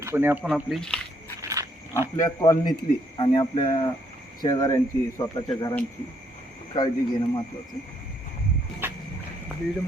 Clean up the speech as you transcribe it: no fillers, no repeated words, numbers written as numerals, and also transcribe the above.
पण आपण आपल्या कॉलनीतली आणि आपल्या शेजाऱ्यांची, स्वतःच्या घरांची काळजी घेणं महत्त्वाचं आहे. बीड.